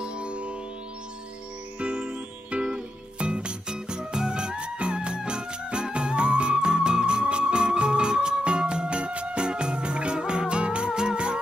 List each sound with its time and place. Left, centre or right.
0.0 s music: right
1.8 s music: right